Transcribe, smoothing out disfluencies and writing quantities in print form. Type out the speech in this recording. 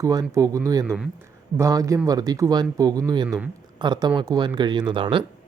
പോകുന്നു എന്നും ഭാഗ്യം വർദ്ധിക്കുവാൻ പോകുന്നു എന്നും അർത്ഥമാക്കുവാൻ കഴിയുന്നതാണ്.